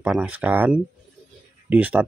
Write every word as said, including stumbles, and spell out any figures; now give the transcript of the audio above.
Panaskan, di start.